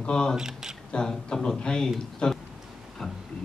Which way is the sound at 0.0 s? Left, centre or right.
Centre.